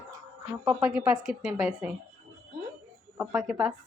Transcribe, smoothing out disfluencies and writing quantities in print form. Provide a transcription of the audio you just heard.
हाँ, पापा के पास कितने पैसे हैं? पापा के पास?